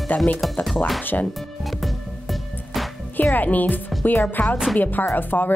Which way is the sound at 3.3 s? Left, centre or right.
Left.